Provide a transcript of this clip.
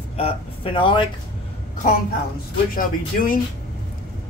Phenolic compounds, which I'll be doing.